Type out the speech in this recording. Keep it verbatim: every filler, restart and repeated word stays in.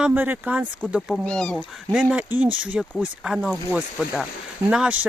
Американську допомогу, не на іншу якусь, а на Господа. Наше.